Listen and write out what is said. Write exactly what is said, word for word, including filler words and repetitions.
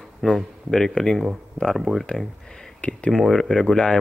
nu, bereikalingo darbo ir ten keitimo ir reguliavimo.